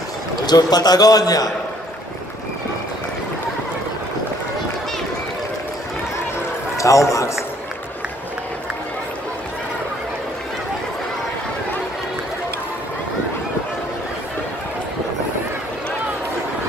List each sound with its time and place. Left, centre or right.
0.6 s a man's voice: left
6.8 s a man's voice: left